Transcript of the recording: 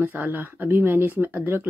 मसाला। अभी मैंने इसमें अदरक,